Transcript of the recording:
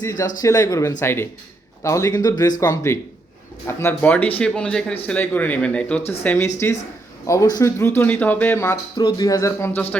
Just সেলাই করবেন সাইডে, তাহলে কিন্তু ড্রেস কমপ্লিট। আপনার বডি শেপ অনুযায়ী খালি সেলাই করে নেবেন। এটা হচ্ছে সেমি স্টিচ, অবশ্যই দ্রুত নিতে হবে। মাত্র 2050 টাকা।